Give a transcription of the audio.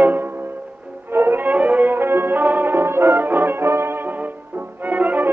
(no speech)